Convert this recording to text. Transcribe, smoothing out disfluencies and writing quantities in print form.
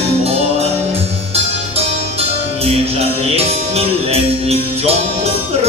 Wor. Nie żal jest mi letnich dzionków.